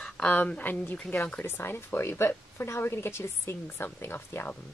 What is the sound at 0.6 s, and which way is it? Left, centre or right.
A woman's voice, left.